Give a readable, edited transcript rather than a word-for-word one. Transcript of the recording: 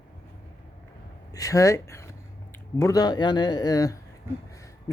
Şey burada yani.